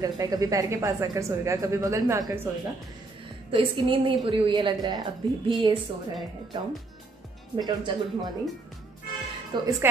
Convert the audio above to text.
करता है, कभी पैर के पास आकर सोएगा, कभी बगल में आकर सोएगा। तो इसकी नींद नहीं पूरी हुई है लग रहा है, अभी भी ये सो रहा है। टॉम बेटा उठ जा, गुड मॉर्निंग। तो इसका